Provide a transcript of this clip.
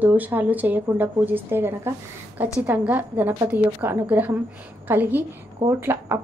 దోషాలు చేయకుండా పూజిస్తే గనక ఖచ్చితంగా గణపతి యొక్క అనుగ్రహం కలిగి కోట్ల.